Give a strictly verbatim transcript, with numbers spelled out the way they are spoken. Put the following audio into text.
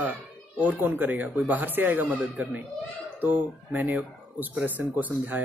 और कौन करेगा, कोई बाहर से आएगा मदद करने? तो मैंने उस पर्सन को समझाया।